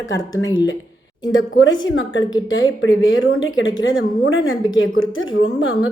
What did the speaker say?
கருத்துமே இல்லை. இந்த குறைஷி மக்கள்கிட்ட இப்படி வேரூன்றி கிடைக்கிற இந்த மூட நம்பிக்கையை குறித்து ரொம்ப அவங்க